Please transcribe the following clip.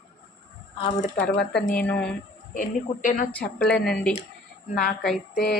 ఆవిడ తర్వాత నేను ఎన్ని కుట్టానో చెప్పలేనండి. నాకైతే.